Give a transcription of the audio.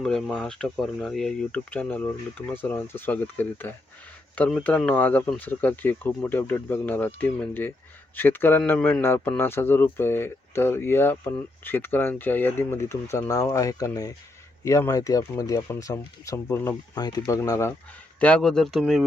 Maharashtra corner या YouTube चॅनलवर मी तुम्हा सर्वांचं स्वागत करीत आहे. तर मित्रांनो, आज आपण सरकारची खूप मोठी अपडेट बघणार आहोत, ती म्हणजे शेतकऱ्यांना मिळणार 50,000 रुपये. तर या पण शेतकऱ्यांच्या यादीमध्ये तुमचं नाव आहे का नाही, या माहिती मध्ये आपण संपूर्ण माहिती बघणार आहोत. त्या अगोदर तुम्ही.